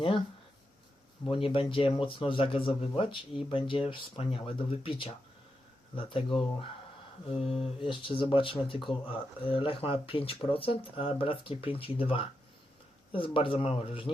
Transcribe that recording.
Bo nie będzie mocno zagazowywać i będzie wspaniałe do wypicia. Dlatego jeszcze zobaczmy tylko, Lech ma 5%, a Brackie 5,2%. To jest bardzo mała różnica.